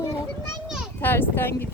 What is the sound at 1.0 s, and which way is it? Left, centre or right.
Speech, left.